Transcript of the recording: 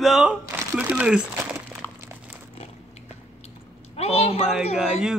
No, look at this. Oh my God, you